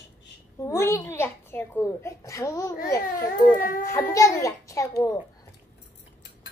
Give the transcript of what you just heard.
오이도 야채고, 당근도 야채고, 감자도 야채고.